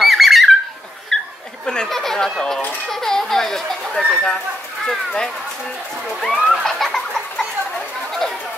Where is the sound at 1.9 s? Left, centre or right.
Centre.